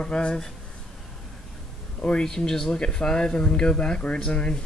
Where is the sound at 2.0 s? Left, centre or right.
Centre.